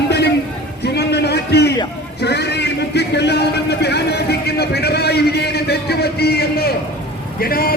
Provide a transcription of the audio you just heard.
പന്തലും ചുമന്ന് മാറ്റി ചോരയിൽ മുക്കിക്കൊല്ലാമെന്ന് വ്യാമോഹിക്കുന്ന പിണറായി വിജയന് തെറ്റുപറ്റി എന്ന്.